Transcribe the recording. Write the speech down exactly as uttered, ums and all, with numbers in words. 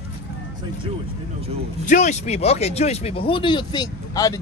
Say Jewish. They know Jewish. Jewish people. Okay, Jewish people. Who do you think are the